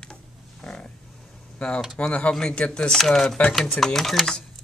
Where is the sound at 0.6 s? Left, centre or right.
Centre.